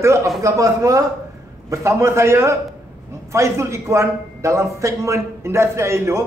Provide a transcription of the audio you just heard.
Apa khabar semua? Bersama saya Faizul Ikhwan dalam segmen Industri Air Liur.